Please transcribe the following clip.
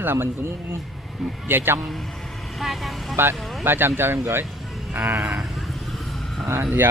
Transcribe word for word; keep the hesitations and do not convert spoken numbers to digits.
Là mình cũng vài trăm, ba trăm, ba trăm cho em gửi. À, à giờ.